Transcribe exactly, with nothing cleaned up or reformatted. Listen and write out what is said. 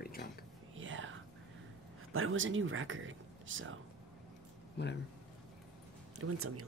Pretty drunk. Yeah. But it was a new record, so. Whatever. It wasn't something you